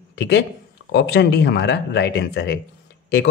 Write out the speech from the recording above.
ठीक है, option D हमारा राइट आंसर है। एक।